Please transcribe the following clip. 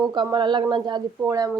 का मला लग्नाच्या आधी पोळ्या.